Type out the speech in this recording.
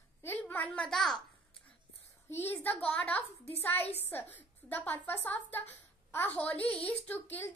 Manmatha. He is the god of desires. The purpose of the Holi is to kill